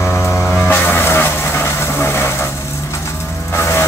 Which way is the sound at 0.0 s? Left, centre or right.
Left.